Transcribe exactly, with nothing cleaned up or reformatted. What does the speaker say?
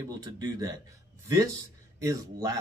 Able to do that. This is laughable.